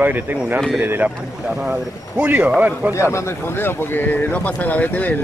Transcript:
Bagre, tengo un hambre de la puta madre. Julio, a ver, contame. Estoy armando el fondeo porque no pasa la VTV.